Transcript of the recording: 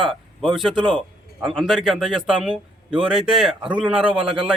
భవిష్యత్తులో అందరికీ అందజేస్తాము. ఎవరైతే అర్హులు ఉన్నారో వాళ్ళకల్లా.